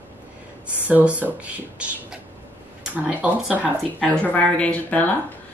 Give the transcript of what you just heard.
So, so cute. And I also have the outer variegated Bella.